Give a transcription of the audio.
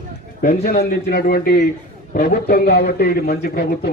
Pension అందించినటువంటి ప్రభుత్వం కాబట్టి ఇది మంచి ప్రభుత్వం.